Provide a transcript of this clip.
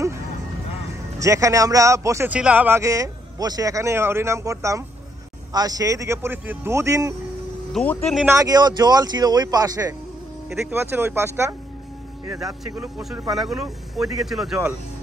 যেখানে আমরা বসেছিলাম আগে, বসে এখানে হরিনাম করতাম, আর সেই দিকে পরিস্থিতি 2-3 দিন আগেও জল ছিল ওই পাশে, এ দেখতে পাচ্ছেন ওই পাশটা, এই যে যাচ্ছে গুলো কচুরি পানাগুলো, ওইদিকে ছিল জল।